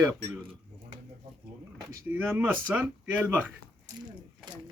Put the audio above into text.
Yapılıyordu. İşte inanmazsan gel bak.